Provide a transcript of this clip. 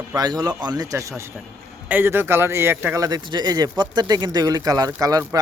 Price হলো only 480 টাকা। এই যে তো কালার, এই একটা কালার দেখতেছো, এই যে প্রত্যেকটা কিন্তু এগুলি কালার। কালার।